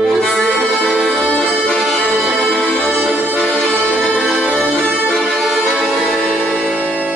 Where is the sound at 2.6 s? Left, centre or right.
Centre.